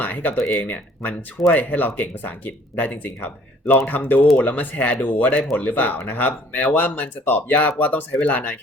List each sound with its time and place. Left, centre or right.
0.0 s speech: left